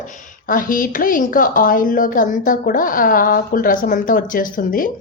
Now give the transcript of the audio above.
ఆ హీట్లో ఇంకా ఆయిల్లోకి అంతా కూడా ఆ ఆకుల రసం అంతా వచ్చేస్తుంది.